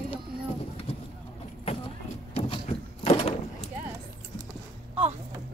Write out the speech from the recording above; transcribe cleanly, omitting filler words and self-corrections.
I don't know. I guess. Oh.